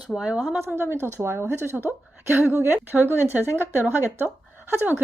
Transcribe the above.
좋아요, 하마상점이 더 좋아요 해주셔도 결국엔 제 생각대로 하겠죠? 하지만.